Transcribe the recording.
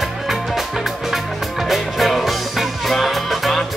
Hey Joe, keep trying to find